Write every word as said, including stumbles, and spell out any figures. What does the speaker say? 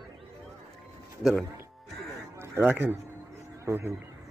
দাঁড়ান, রাখেন, সমস্যা নেই।